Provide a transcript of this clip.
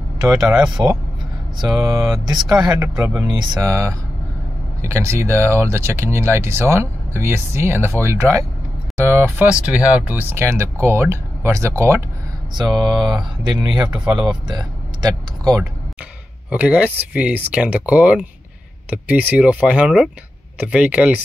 Toyota RAV4. So this car had a problem is you can see all the check engine light is on, the VSC and the four-wheel drive. So first we have to scan the code. What's the code? So then we have to follow up that code. Okay guys, we scan the code, the P0500. The vehicle is